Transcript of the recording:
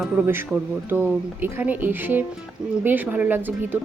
প্রবেশ করব। তো এখানে এসে বেশ ভালো লাগছে। ভিতর।